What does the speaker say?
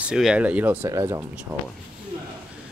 宵夜嚟呢度食呢就唔錯。